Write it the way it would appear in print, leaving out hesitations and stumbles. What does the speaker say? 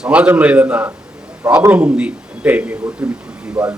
సమాజంలో ఏదైనా ప్రాబ్లం ఉంది అంటే మీ రోటరీ మిత్రులకి వాళ్ళు.